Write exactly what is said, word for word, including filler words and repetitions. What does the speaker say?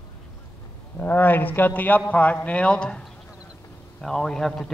All right, he's got the up part nailed. Now all we have to do.